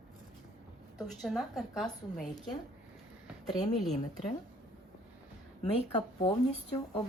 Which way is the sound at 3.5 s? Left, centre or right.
Centre.